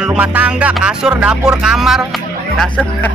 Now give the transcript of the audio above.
Rumah tangga, kasur, dapur, kamar, dasar.